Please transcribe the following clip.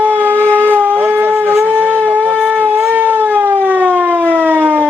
Bardzo źle się dzieje na polskiej wsi.